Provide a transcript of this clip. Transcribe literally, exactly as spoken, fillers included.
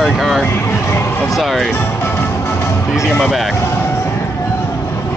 Sorry, car. I'm sorry. Easy on my back.